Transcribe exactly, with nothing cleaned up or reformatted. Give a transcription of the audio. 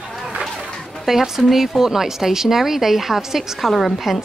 They have some new Fortnite stationery. They have six colour and pencils.